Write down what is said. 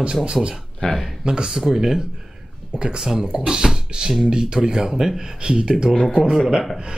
ンチとかもそうじゃん。はい。なんかすごいね、お客さんのこう心理トリガーをね、引いてどうのこうのとかね。